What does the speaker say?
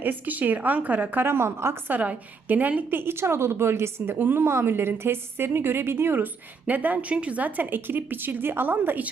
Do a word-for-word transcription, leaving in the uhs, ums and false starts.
Eskişehir, Ankara, Karaman, Aksaray, genellikle İç Anadolu bölgesinde unlu mamullerin tesislerini görebiliyoruz. Neden? Çünkü zaten ekilip biçildiği alan da İç